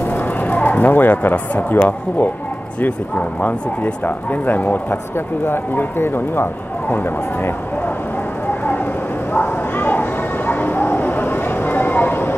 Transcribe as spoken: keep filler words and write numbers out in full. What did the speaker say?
名古屋から先はほぼ自由席も満席でした。現在も立ち客がいる程度には混んでますね。